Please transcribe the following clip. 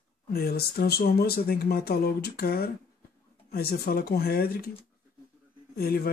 Aí ela se transformou, você tem que matar logo de cara. Aí você fala com o Redrick, ele vai